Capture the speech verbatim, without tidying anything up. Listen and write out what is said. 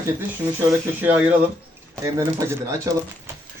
Paketi şunu şöyle köşeye ayıralım. Emre'nin paketini açalım.